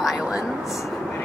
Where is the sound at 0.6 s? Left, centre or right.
Centre.